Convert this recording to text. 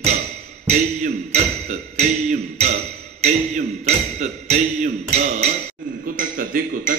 ത തെയ്യും തത്ത തെയ്യും ത തെയ്യും തത്ത തെയ്യും ത കുതക്ക ദിക്കു.